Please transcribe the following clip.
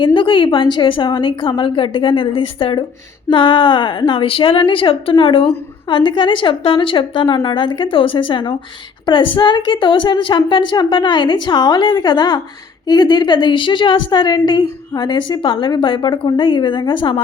ఎందుకు ఈ పని చేశావని కమల్ గట్టిగా నిలదీస్తాడు. నా నా విషయాలన్నీ చెప్తున్నాడు, అందుకని చెప్తాను చెప్తాను అన్నాడు, అందుకని తోసేశాను. ప్రస్తుతానికి తోసాను, చంపాను చంపాను, ఆయన చావలేదు కదా, ఇక దీని పెద్ద ఇష్యూ చేస్తారండి అనేసి పల్లవి భయపడకుండా ఈ విధంగా.